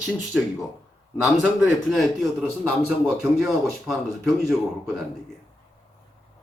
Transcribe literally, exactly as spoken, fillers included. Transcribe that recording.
진취적이고 남성들의 분야에 뛰어들어서 남성과 경쟁하고 싶어하는 것을 병리적으로 볼 거냐는 얘기예요.